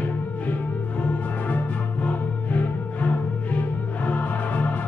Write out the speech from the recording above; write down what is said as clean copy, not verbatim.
(no speech)